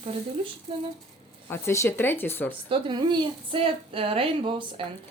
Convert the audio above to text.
Передивлюсь, щоб не на А це ще третій сорт? 190. Ні, це Rainbow's End.